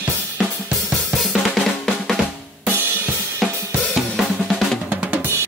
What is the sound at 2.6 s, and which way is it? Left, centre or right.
Drum kit, right.